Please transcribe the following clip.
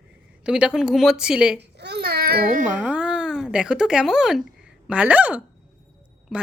তুমি তখন ঘুমোচ্ছিলে। ও মা, দেখো তো কেমন ভালো।